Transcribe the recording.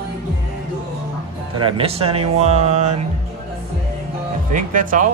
Did I miss anyone? I think that's all.